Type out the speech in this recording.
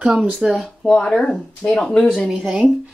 Comes the water, and they don't lose anything.